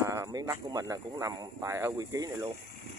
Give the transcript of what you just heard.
Miếng đất của mình là cũng nằm tại ở vị trí này luôn.